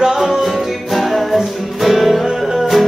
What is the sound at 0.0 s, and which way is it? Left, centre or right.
Music, centre.